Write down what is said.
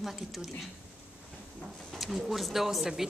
Atitudine. Un curs deosebit.